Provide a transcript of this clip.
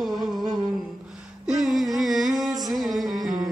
İzi.